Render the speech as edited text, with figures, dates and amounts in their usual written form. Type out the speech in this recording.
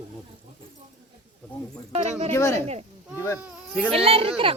இங்க பாரு. எல்லாரும் இருக்கிறோம்.